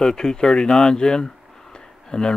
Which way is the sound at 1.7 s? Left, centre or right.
Centre.